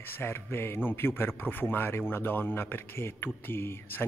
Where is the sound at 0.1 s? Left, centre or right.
Left.